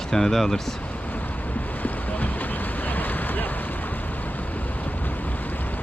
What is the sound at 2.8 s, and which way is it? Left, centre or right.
Vehicle, left.